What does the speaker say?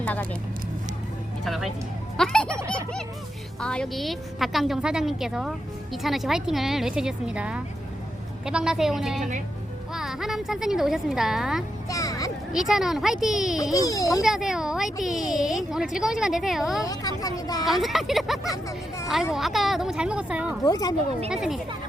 나가게. 이찬원 화이팅. 아, 여기 닭강정 사장님께서 이찬원 씨 화이팅을 외쳐주셨습니다. 대박나세요 오늘. 와, 하남 찬스님도 오셨습니다. 짠. 이찬원 화이팅! 건배하세요. 화이팅! 오늘 즐거운 시간 되세요. 네, 감사합니다. 감사합니다. 감사합니다. 아이고, 아까 너무 잘 먹었어요. 뭘 잘 먹어요? 찬스님.